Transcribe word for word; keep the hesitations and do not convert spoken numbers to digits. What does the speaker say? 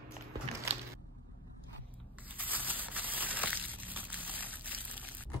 (no speech)